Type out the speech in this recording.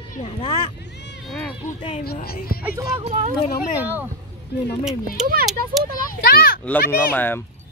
Nhả ra. À, cute vậy. Người nó mềm. Người nó mềm. Đúng rồi, ra. Lông nó mềm.